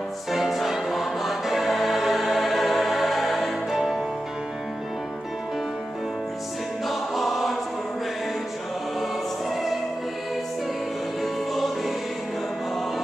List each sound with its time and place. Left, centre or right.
0.3 s choir: centre
6.9 s choir: centre
11.5 s choir: centre